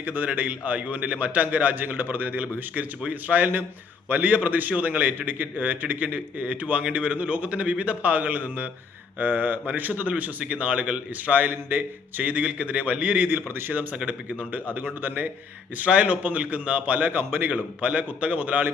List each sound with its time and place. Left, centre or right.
0.0 s a man's voice: right
13.3 s a man's voice: right
13.9 s a man's voice: right
14.3 s a man's voice: right
15.8 s a man's voice: right
17.1 s a man's voice: right
17.7 s a man's voice: right